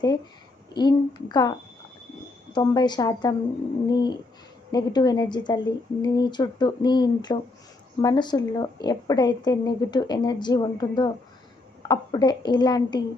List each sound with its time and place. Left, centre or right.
0.7 s a woman's voice: centre